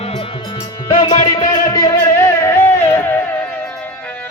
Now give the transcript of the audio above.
તમારી તારા દેવળે.